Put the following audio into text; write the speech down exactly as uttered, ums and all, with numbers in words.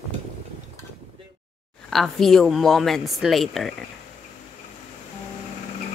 A few moments later.